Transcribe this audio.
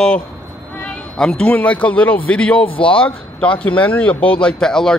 I'm doing like a little video vlog documentary about like the LRT.